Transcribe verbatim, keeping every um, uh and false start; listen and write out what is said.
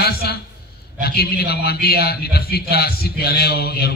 Sasa lakini mimi nikamwambia nitafika siku ya leo ya.